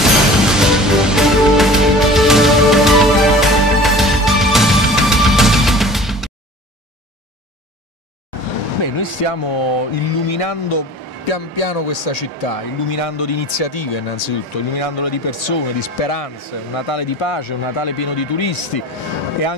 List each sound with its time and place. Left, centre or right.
0.0 s music: centre
8.8 s speech: left
11.2 s speech: left
12.8 s speech: left
14.8 s speech: left